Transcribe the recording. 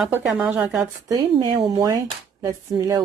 Pas qu'elle mange en quantité, mais au moins la stimuler.